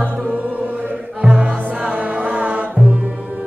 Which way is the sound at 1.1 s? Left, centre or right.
Centre.